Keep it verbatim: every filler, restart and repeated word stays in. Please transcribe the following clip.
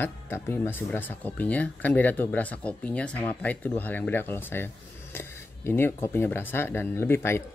Tapi masih berasa kopinya. Kan beda tuh berasa kopinya sama pahit tuh dua hal yang beda kalau saya. Ini kopinya berasa dan lebih pahit.